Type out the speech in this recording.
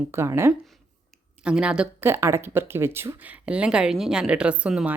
നോക്കുകയാണ്. അങ്ങനെ അതൊക്കെ അടക്കി പെറുക്കി വെച്ചു. എല്ലാം കഴിഞ്ഞ് ഞാൻ ഡ്രസ്സൊന്ന് മാറ്റി.